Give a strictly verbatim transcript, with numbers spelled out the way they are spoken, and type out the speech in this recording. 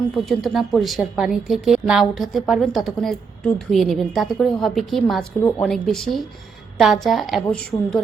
পর্যন্ত না পরিষ্কার পানি থেকে না উঠাতে পারবেন ততক্ষণ একটু ধুয়ে নেবেন। তাতে করে হবে কি, মাছগুলো অনেক বেশি তাজা এবং সুন্দর।